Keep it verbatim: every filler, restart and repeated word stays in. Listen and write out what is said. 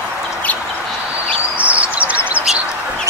(no speech)